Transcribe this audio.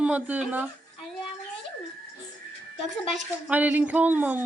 Olmadığına. Anne, ben bunu vereyim mi? Yoksa başka Arel'inki olmamış.